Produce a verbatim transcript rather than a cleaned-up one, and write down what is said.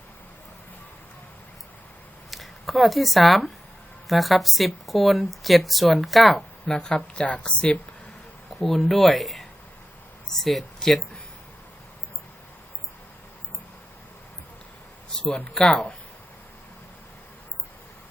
ข้อที่สาม นะครับสิบคูณเจ็ดส่วนเก้านะครับจากสิบ คูณด้วย เศษเจ็ด ส่วนเก้า